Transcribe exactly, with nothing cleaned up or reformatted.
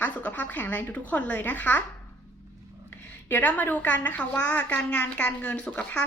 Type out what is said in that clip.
สุขภาพแข็งแรงทุกๆคนเลยนะคะ เดี๋ยวเรามาดูกันนะคะว่าการงานการเงินสุขภาพ